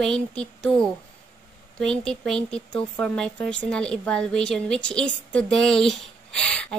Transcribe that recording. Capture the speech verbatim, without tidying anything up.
twenty-two, twenty twenty-two for my personal evaluation, which is today.